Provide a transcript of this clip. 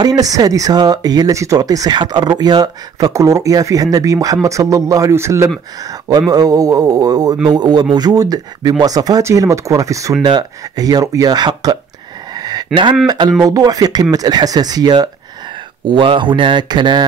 القرينة السادسة هي التي تعطي صحة الرؤيا، فكل رؤيا فيها النبي محمد صلى الله عليه وسلم وموجود بمواصفاته المذكورة في السنة هي رؤيا حق. نعم، الموضوع في قمة الحساسية، وهناك كلام.